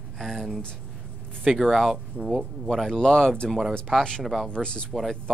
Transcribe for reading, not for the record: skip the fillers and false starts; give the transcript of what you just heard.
And figure out what I loved and what I was passionate about versus what I thought.